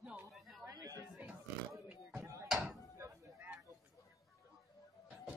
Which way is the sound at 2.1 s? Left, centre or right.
Right.